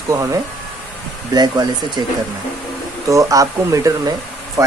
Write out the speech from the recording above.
को हमें ब्लैक वाले से चेक करना है। तो आपको मीटर में